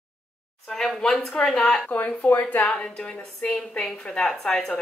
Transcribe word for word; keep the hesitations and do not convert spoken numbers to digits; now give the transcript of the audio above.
So I have one square knot going forward down and doing the same thing for that side. So